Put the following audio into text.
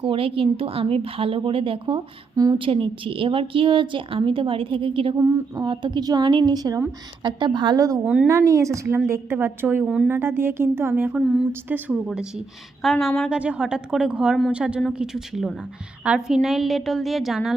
করে কিন্তু আমি ভালো করে দেখো মুছে নিচ্ছি। এবার কি হয়েছে, আমি তো বাড়ি থেকে কীরকম অত কিছু আনিনি, সেরকম একটা ভালো ওড়না নিয়ে এসেছিলাম, দেখতে পাচ্ছ। ওই ওড়নাটা দিয়ে কিন্তু আমি এখন মুছতে শুরু করেছি, কারণ আমার কাছে হঠাৎ করে ঘর মোছার জন্য কিছু ছিল না। আর ফিনাইল ডেটল দিয়ে জানালা।